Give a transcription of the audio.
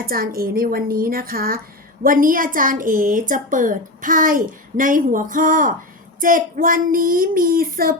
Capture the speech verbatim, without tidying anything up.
อาจารย์เอในวันนี้นะคะ วันนี้อาจารย์เอจะเปิดไพ่ในหัวข้อ เจ็ด วันนี้มีเซอร์